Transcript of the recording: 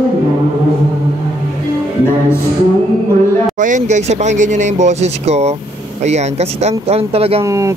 Nais kong Ayan guys, pakinggan nyo na yung boses ko. Ayan, kasi ang talagang